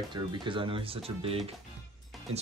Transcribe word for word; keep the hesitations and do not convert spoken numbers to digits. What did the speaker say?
Because I know he's such a big